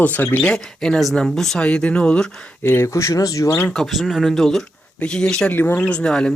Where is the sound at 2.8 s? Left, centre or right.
Left.